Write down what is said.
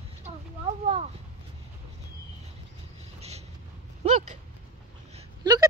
Look. Look at